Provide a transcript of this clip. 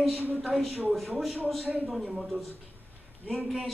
支部大賞表彰制度に基づき、林県。